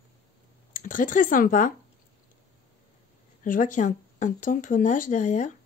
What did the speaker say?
Très très sympa. Je vois qu'il y a un tamponnage derrière.